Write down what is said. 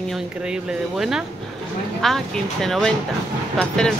Increíble de buena a 15,90 para hacer en